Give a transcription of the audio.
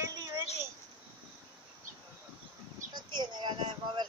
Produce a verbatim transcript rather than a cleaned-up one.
Vení, vení. No tiene ganas de mover.